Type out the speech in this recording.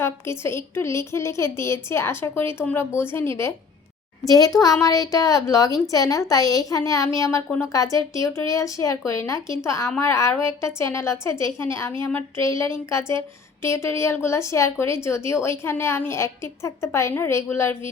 সব কিছু একটু লিখে লিখে দিয়েছি, আশা করি তোমরা বুঝে নিবে। যেহেতু আমার এটা ব্লগিং চ্যানেল, তাই এইখানে আমি আমার কোনো কাজের টিউটোরিয়াল শেয়ার করি না, কিন্তু আমার আরও একটা চ্যানেল আছে যেখানে আমি আমার টেইলারিং কাজের টিউটোরিয়ালগুলো শেয়ার করি। যদিও ওইখানে আমি অ্যাক্টিভ থাকতে পারি না রেগুলার।